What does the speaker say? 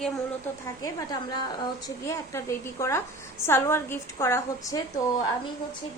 মূলত থাকে, বাট আমরা হচ্ছে গিয়ে একটা রেডি করা সালোয়ার গিফট করা হচ্ছে। তো আমি হচ্ছে।